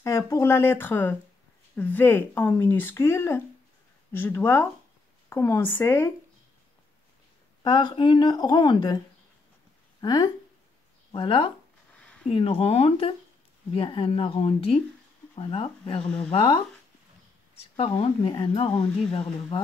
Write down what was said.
Pour la lettre V en minuscule, je dois commencer par une ronde. Hein? Voilà, une ronde, bien un arrondi, voilà, vers le bas. C'est pas ronde, mais un arrondi vers le bas.